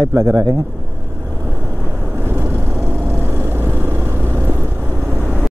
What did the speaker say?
Type लग रहा है।